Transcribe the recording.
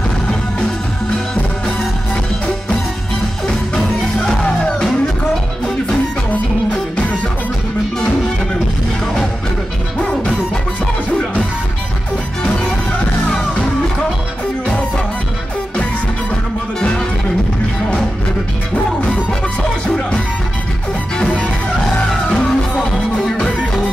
Who do you call when your feet don't move and you need a shot of rhythm and blues? Tell me who do you call, baby? Who the Bubba Troubleshooter? Who do you call when you're all fired up? Can't seem to burn a mother down. Tell me who do you call, baby? Who the Bubba Troubleshooter? Who do you phone when your radio?